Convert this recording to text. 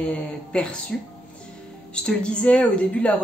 Perçu. Je te le disais au début de la